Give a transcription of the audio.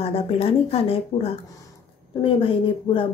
आधा पेड़ा नहीं खाना है, पूरा। तो मेरे भाई ने पूरा।